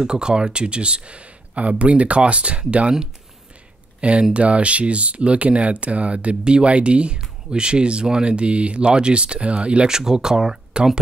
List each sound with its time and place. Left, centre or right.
0.0 s speech: centre
4.0 s speech: right